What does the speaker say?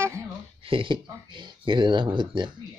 Gak ada rambutnya.